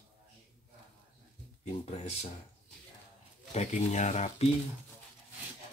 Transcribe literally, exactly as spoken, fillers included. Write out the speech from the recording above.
Impreza. Packingnya rapi.